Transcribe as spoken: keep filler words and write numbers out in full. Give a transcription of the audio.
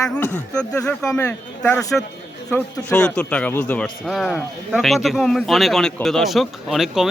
এখন চোদ্দশো কমে তেরোশো সত্তর। সত্তর টাকা, বুঝতে পারছি। হ্যাঁ, তাহলে কত Thank you. কম? অনেক অনেক কম দর্শক, অনেক কমে।